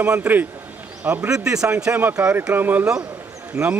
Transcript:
ముఖ్యమంత్రి అభివృద్ధి సంక్షేమ కార్యక్రమాల్లో.